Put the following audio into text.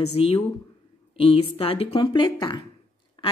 Brasil, em estado e completar.